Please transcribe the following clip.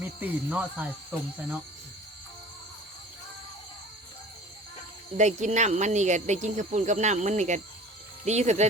ມີຕີນເນາະ ໃສ່ຕົ້ມໃສ່ເນາະ. ໄດ້กินน้ำมันนี่ก็ได้กินข้าวปุ้นกับน้ำมันนี่ก็ดีสุด